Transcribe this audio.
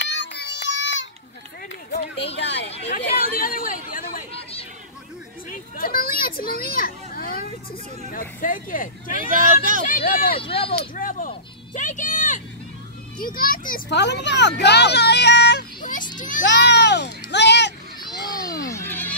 Sydney, go. They got it. They did it. The other way, the other way. See, go. To Malia, to Malia. Over to Sydney. Now take it. There you go, go. Dribble, dribble, dribble. Take it. You got this. Follow the ball. Go, Malia. Push through. Go. Malia.